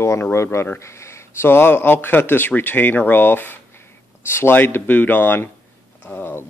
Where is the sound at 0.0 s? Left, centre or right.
Left.